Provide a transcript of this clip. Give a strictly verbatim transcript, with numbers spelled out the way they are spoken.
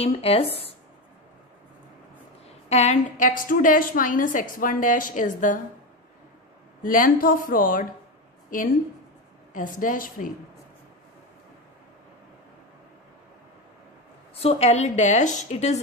S, and x two dash minus x one dash is the length of rod in S dash frame. So L dash, it is.